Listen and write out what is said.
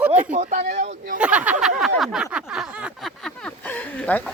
Oh, putang ina, huwag niyo.